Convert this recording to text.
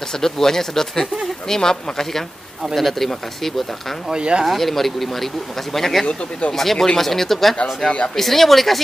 Tersedot buahnya sedot. Nih maaf, makasih Kang. Kita ada terima kasih buat Akang. Oh iya. Isinya 5.000 5.000. Makasih banyak ya. YouTube itu. Isinya boleh masukin YouTube kan? Kalau di HP. Istrinya boleh kasih.